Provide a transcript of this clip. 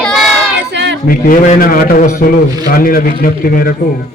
మీకు ఏవైనా ఆట వస్తువులు కాలనీల విజ్ఞప్తి మేరకు.